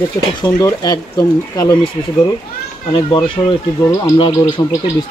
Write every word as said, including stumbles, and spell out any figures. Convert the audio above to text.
দেখতে খুব সুন্দর, একদম কালো মিশমিশে গরু, অনেক বড় সড়ো একটি গরু। আমরা গরু সম্পর্কে।